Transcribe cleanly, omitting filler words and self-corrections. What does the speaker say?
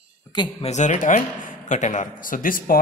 Okay, measure it and cut an arc. So this point.